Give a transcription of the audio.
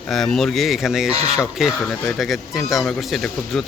মুরগি এখানে এসে সব খেয়ে ফেলে। তো এটাকে চিন্তা ভাবনা করছি এটা খুব দ্রুত।